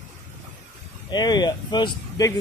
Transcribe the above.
Area, first big.